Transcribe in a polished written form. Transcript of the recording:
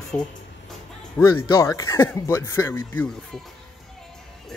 Really dark, but very beautiful.